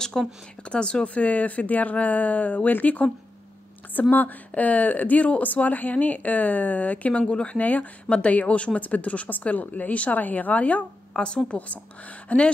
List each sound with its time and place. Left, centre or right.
0.2 s speech: centre
0.7 s speech: left
1.0 s speech: left
4.1 s speech: left
4.6 s speech: left
7.5 s speech: left
8.5 s speech: left
8.8 s speech: left
9.4 s speech: left
10.1 s speech: left
11.2 s speech: left
11.5 s speech: left